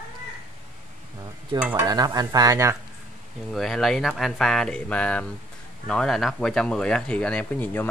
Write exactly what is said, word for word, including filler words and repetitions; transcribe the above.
Đó, chứ không phải là nắp alpha nha. Nhiều người hay lấy nắp alpha để mà nói là nắp Wave một trăm mười á, thì anh em cứ nhìn vô.